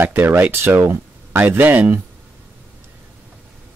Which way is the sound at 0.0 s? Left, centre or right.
Right.